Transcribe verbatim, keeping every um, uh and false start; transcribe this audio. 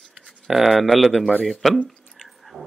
நல்லது மாரியப்பன்.